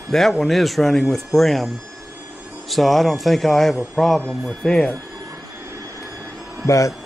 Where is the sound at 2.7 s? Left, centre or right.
Centre.